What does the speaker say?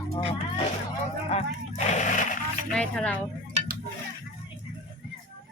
Nai thalao.